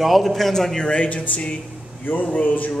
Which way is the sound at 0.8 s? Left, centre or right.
Left.